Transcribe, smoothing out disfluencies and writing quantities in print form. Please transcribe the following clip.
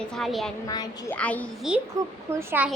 झाले आणि माझी आईही खूप खुश आहे.